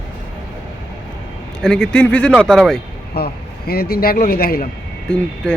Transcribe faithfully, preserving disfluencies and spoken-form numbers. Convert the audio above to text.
এনে কি তিন পিসই ন তারা ভাই? হ্যাঁ, এখানে তিনটা এক লগে দেখাইলাম। তিনটে।